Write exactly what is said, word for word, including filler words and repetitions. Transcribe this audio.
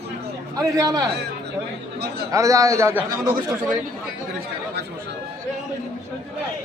আরে রে আলা। আরে যা যা যা।